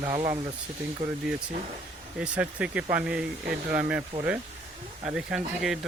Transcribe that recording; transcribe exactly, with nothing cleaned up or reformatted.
ঢাল আমরা সেটিং করে দিয়েছি। এই সাইড থেকে পানি এই ড্রামে পড়ে, আর এখান থেকে এই।